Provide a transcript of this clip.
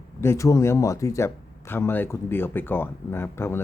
ในช่วงนี้เหมาะที่จะทำอะไรคนเดียวไปก่อนนะครับทำอะไร